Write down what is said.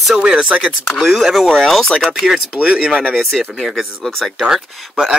So weird. It's like it's blue everywhere else. Like up here it's blue. You might not be able to see it from here because it looks like dark. But